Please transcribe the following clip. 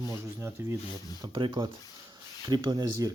Можу зняти відео. Наприклад, кріплення зірки.